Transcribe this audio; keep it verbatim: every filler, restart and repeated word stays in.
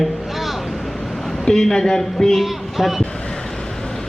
T Nagar B Sat.